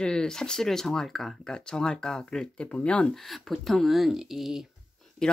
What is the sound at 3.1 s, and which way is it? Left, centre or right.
Speech, centre.